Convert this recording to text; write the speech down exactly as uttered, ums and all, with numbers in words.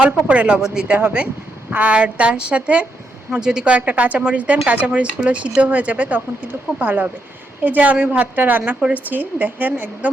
অল্প করে লবণ দিতে হবে। আর তার সাথে যদি কয়েকটা কাঁচামরিচ দেন, কাঁচামরিচগুলো সিদ্ধ হয়ে যাবে, তখন কিন্তু খুব ভালো হবে। এই যে আমি ভাতটা রান্না করেছি, দেখেন একদম।